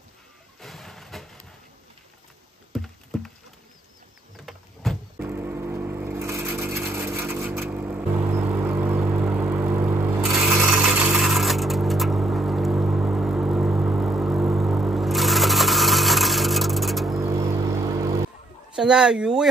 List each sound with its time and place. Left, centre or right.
0.6 s a sound: centre
3.1 s rodents: centre
4.5 s music: centre
18.8 s speech: centre